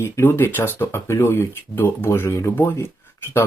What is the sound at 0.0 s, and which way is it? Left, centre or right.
Speech, left.